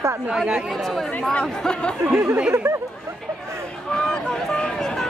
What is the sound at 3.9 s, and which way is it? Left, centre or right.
Speech, centre.